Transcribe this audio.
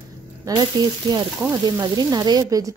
நல்லா டேஸ்டியாக இருக்கும். அதே மாதிரி நிறைய.